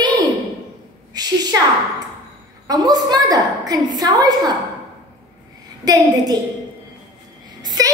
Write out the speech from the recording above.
Pain, she shout. Ammu's mother consoled her. Then the day.